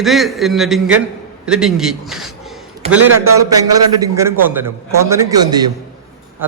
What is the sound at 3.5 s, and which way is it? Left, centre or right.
A man's voice, centre.